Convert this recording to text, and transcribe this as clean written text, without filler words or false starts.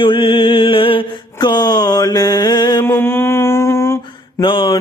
உள்ள காலமும் நான்.